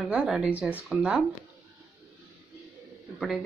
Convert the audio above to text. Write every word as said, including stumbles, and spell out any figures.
Ready చేసుకుందాం. ఇప్పుడు ఇది.